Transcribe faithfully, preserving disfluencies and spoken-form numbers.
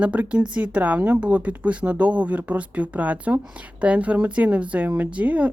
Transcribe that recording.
Наприкінці травня було підписано договір про співпрацю та інформаційну взаємодію.